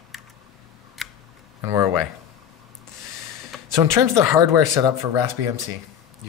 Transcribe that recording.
And we're away. So in terms of the hardware setup for RaspBMC, you